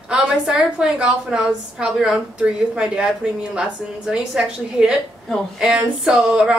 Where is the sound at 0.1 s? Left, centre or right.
Centre.